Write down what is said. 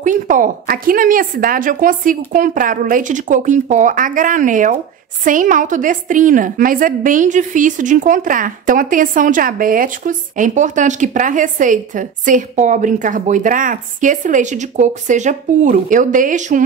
Em pó. Aqui na minha cidade eu consigo comprar o leite de coco em pó a granel, sem maltodextrina, mas é bem difícil de encontrar. Então, atenção diabéticos, é importante que para a receita ser pobre em carboidratos, que esse leite de coco seja puro. Eu deixo